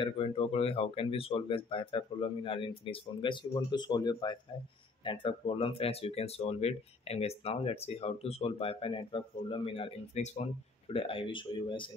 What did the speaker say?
Are going to talk about how can we solve this Wi-Fi problem in our Infinix phone. Guys, you want to solve your Wi-Fi network problem, friends, you can solve it. And guys, now let's see how to solve Wi-Fi network problem in our Infinix phone. Today I will show you guys.